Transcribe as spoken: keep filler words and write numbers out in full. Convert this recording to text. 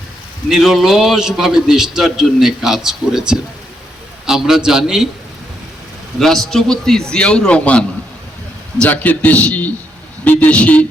নিরলসভাবে দেশটার জন্য কাজ করেছেন। আমরা জানি রাষ্ট্রপতি জিয়াউর রহমান, যাকে দেশি বিদেশি।